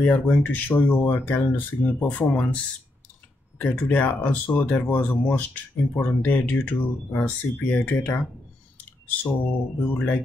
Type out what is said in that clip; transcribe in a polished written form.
We are going to show you our calendar signal performance. Okay, today also there was a most important day due to CPI data. So we would like